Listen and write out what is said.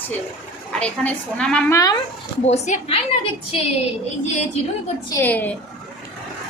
আর এখানে সোনা মাম্মাম বসে আয়না দেখছে, এই যে চিরুনি করছে।